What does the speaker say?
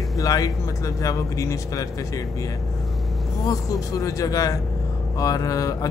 Light मतलब जो है वो ग्रीनिश कलर का शेड भी है। बहुत खूबसूरत जगह है। और।